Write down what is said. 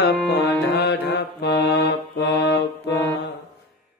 प ध ध प प प।